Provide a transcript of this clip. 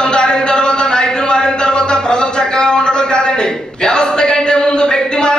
మారిన తర్వాత, నాయకులు మారిన తర్వాత ప్రజలు చక్కగా ఉండడం కాదండి. వ్యవస్థ కంటే ముందు వ్యక్తి.